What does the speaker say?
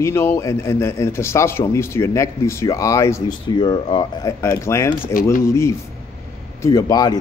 And the testosterone leaves through your neck, leaves through your eyes, leaves through your glands. It will leave through your body.